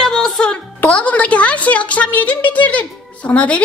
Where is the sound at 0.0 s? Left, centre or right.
Centre.